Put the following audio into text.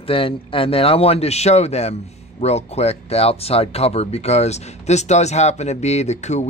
And then I wanted to show them real quick the outside cover, because this does happen to be the